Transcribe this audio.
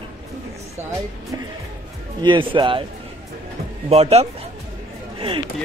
Side. ये side. Bottom.